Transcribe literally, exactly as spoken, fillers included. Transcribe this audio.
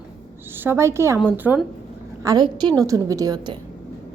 সবাইকে আমন্ত্রণ আরও একটি নতুন ভিডিওতে।